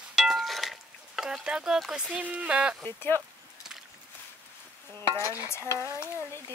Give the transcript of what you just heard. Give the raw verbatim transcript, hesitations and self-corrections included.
कता गएको सिममा थियो। गान्छायाले।